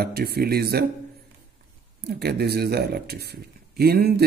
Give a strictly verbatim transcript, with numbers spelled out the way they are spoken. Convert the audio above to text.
Electric field is there. Okay, this is the electric field. In